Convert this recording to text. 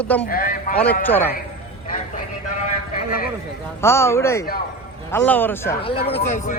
দাম অনেক চড়া। হ্যাঁ, ওটাই, আল্লাহ ভরসা।